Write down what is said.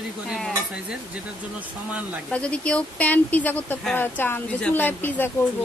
করে বড় সাইজের, যেটার জন্য সমান লাগে। বা যদি কেউ প্যান পিৎজা করতে চান, যে চুলায় পিৎজা করব।